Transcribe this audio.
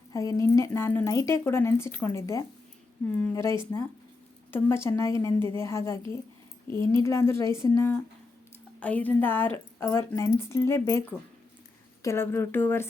ಹಾಗೆ ನಿನ್ನೆ ನಾನು ನೈಟೇ ಕೂಡ ನೆನೆಸಿಟ್ಕೊಂಡಿದ್ದೆ ರೈಸ್ನ. ತುಂಬ ಚೆನ್ನಾಗಿ ನೆಂದಿದೆ. ಹಾಗಾಗಿ ಏನಿಲ್ಲ ಅಂದರೂ ರೈಸನ್ನು 5ರಿಂದ 6 ಅವರ್ ನೆನೆಸಲೇಬೇಕು. ಕೆಲವೊಬ್ಬರು 2 ಅವರ್ಸ್.